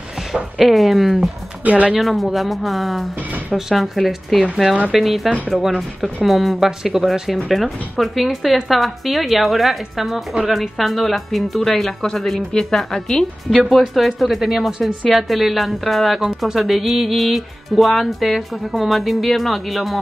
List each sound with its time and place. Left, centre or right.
0.3 s a woman's voice: centre
1.6 s speech: right
2.0 s a woman's voice: centre